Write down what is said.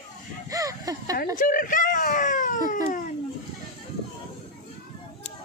Hancurkan.